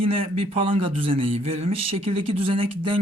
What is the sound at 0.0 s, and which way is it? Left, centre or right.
Speech, centre.